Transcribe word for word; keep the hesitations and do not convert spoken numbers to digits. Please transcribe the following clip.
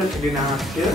Dina.